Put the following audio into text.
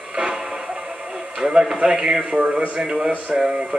We'd like to thank you for listening to us and.